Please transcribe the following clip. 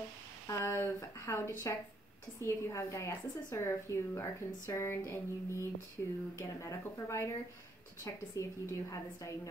Of how to check to see if you have diastasis or if you are concerned and you need to get a medical provider to check to see if you do have this diagnosis.